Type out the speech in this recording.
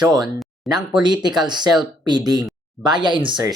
ng political self-feeding via insertion.